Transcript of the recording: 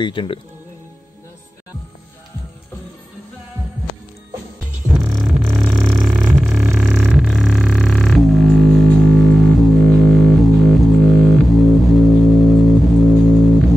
ഉണ്ട്.